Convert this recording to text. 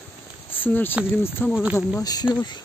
Sınır çizgimiz tam oradan başlıyor.